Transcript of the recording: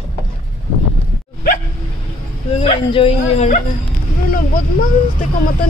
Bruno enjoying your Bruno, bahut mast dekho matan.